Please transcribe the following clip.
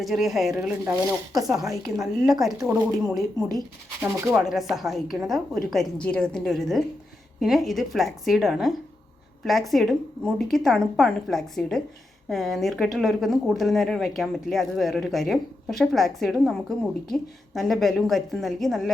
ചെറിയ ഹെയറുകൾ ഉണ്ടാവാനും ഒക്കെ സഹായിക്കും. നല്ല കരുത്തോടു കൂടി മുടി നമുക്ക് വളരെ സഹായിക്കുന്നത് ഒരു കരിഞ്ജീരകത്തിന്റെ ഒരിത്. പിന്നെ ഇത് ഫ്ലാക്സീഡാണ്. ഫ്ലാക്സീഡും മുടിക്ക് തണുപ്പാണ്. ഫ്ലാക്സീഡ് നീർക്കെട്ടുള്ളവർക്കൊന്നും കൂടുതൽ നേരം വയ്ക്കാൻ പറ്റില്ല, അത് വേറൊരു കാര്യം. പക്ഷേ ഫ്ലാക്സീഡും നമുക്ക് മുടിക്ക് നല്ല ബലവും കരുത്തും നൽകി നല്ല